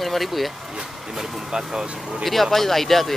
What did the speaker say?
5.000 ya? Iya, 5.004 kalau 10.000. Jadi apa aja Aida tuh ya?